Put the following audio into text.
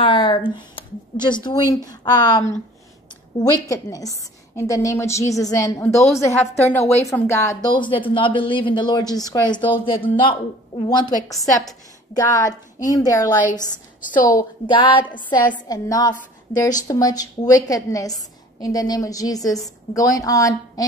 Are just doing wickedness in the name of Jesus. And those that have turned away from God, those that do not believe in the Lord Jesus Christ, those that do not want to accept God in their lives. So God says enough. There's too much wickedness in the name of Jesus going on.